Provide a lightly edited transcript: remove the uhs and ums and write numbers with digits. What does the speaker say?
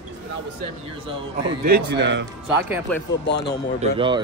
When I was 7 years old. Man, you know what I'm saying? Oh, did you now? So I can't play football no more, bro. If you all.